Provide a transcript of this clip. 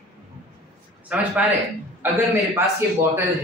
समझ पा रहे? अगर मेरे पास ये बॉटल।